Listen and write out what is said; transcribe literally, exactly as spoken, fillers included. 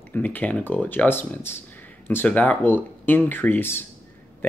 and mechanical adjustments. And so that will increase the